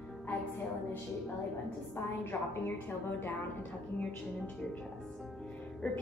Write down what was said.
Exhale, initiate belly button to spine, dropping your tailbone down and tucking your chin into your chest.